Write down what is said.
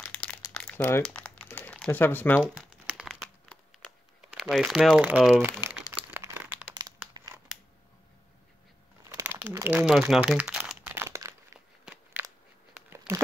So let's have a smell. They smell of almost nothing. They